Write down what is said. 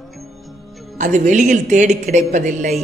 அது வெளியில் தேடி கிடைப்பதில்லை.